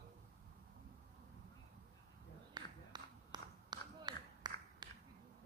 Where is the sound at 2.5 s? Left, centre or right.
Centre.